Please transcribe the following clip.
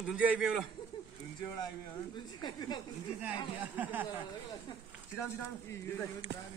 धुन्चे आइपुग्यौँ ल। धुन्चेबाट आइपुग्यो। Sit down, sit down.